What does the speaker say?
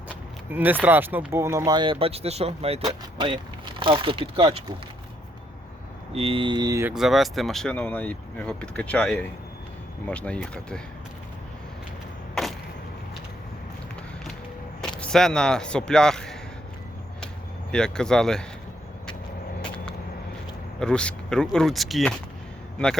Не страшно, бо воно має, бачите що? Має автопідкачку. І як завести машину, вона його підкачає і можна їхати. Все на соплях, як казали руцькі. На